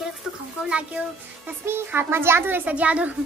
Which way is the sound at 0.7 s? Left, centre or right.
Centre.